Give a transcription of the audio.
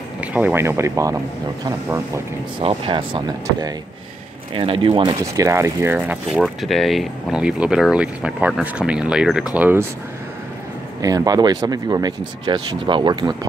That's probably why nobody bought them. They were kind of burnt looking, so I'll pass on that today. And I do want to just get out of here after work today. I want to leave a little bit early because my partner's coming in later to close. And by the way, some of you are making suggestions about working with